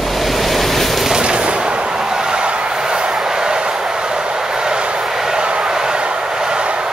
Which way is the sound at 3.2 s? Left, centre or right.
Centre.